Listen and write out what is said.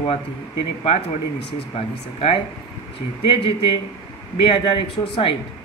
હોવાથી તેને 5 વડે નિશેષ ભાગી શકાય છે. તે જ રીતે 2160.